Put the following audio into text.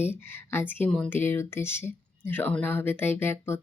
আজকে মন্দিরের উদ্দেশ্যে রওনা হবে, তাই ব্যাগপত্র।